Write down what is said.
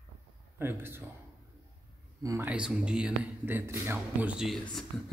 Aí, pessoal, mais um dia, né? Dentre alguns dias.